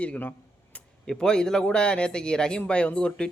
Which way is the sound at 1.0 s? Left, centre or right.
Centre.